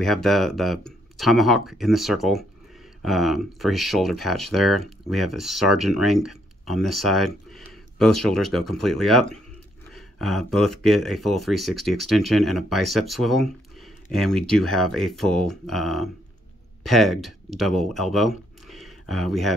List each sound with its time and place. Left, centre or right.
0.0 s speech: centre